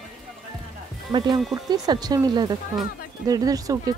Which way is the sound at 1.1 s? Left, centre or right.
Centre.